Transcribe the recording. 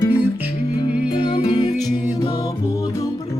Дівчина воду.